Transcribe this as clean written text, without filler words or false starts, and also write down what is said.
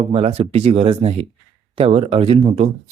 मला सुट्टीची गरज नाही. त्यावर अर्जुन म्हणतो.